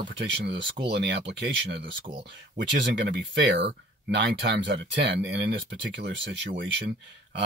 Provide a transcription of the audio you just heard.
Interpretation of the school and the application of the school, which isn't going to be fair 9 times out of 10. And in this particular situation,